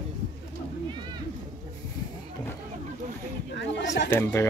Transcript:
September.